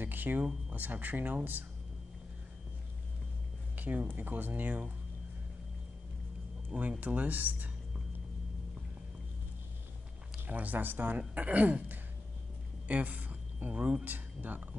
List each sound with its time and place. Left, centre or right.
0.0 s a sound: right
0.7 s speech: right
3.7 s a sound: right
4.1 s speech: right
6.7 s speech: right
10.5 s speech: right